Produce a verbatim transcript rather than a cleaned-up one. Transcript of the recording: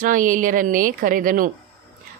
ಇಸ್ರಾಯೇಲ್ಯರನ್ನೇ ಕರೆದನು.